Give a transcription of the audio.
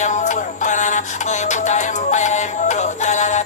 M4 banana. My put a empire, bro. La la la.